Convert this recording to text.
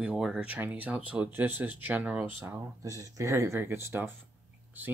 We order Chinese out, so this is General Tso. This is very, very good stuff. See?